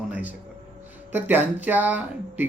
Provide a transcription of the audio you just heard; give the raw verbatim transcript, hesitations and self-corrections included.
नाही शकत. तर त्यांच्या.